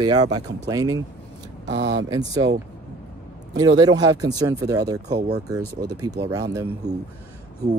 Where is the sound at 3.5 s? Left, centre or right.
Centre.